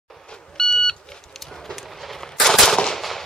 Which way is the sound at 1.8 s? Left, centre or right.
Centre.